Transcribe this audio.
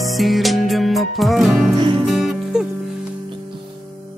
Sirin mo pa.